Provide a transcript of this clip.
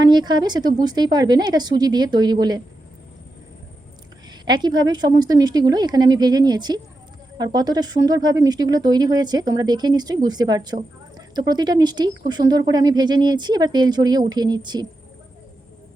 বানিয়ে খাবে সে তো বুঝতেই পারবে না এটা সুজি দিয়ে তৈরি বলে। একইভাবে সমস্ত মিষ্টিগুলো এখানে আমি ভেজে নিয়েছি। আর কতটা সুন্দরভাবে মিষ্টিগুলো তৈরি হয়েছে তোমরা দেখে নিশ্চয়ই বুঝতে পারছো। তো প্রতিটা মিষ্টি খুব সুন্দর করে আমি ভেজে নিয়েছি। এবার তেল ঝরিয়ে উঠিয়ে নিচ্ছি।